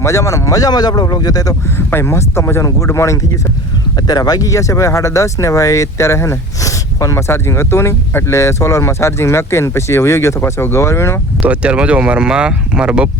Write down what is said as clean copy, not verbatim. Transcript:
મજામાં ને મજામાં જ આપણો વ્લોગ જોતા હોય તો ભાઈ મસ્ત મજાનું ગુડ મોર્નિંગ થઈ ગયું છે. અત્યારે વાગી ગયા છે ભાઈ 10:30 ને ભાઈ અત્યારે છે ને ફોનમાં ચાર્જિંગ હતું નહીં, એટલે સોલરમાં ચાર્જિંગ મેકીને પછી વયો ગયો હતો પાછો ગવાર વીણવા. તો અત્યારે મજો મારા મા, મારા.